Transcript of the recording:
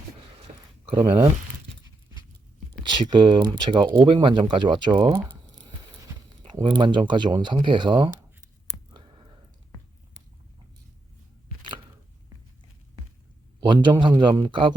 그러면은 지금 제가 500만 점까지 왔죠. 500만 점까지 온 상태에서 원정 상점 까고.